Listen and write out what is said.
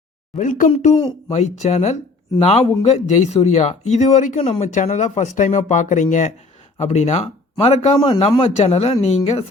Welcome to my channel. நான் உங்கள் ஜெய்சூர்யா. இது வரைக்கும் நம்ம சேனலை ஃபஸ்ட் டைமாக பார்க்குறீங்க அப்படின்னா மறக்காமல் நம்ம சேனலை நீங்கள்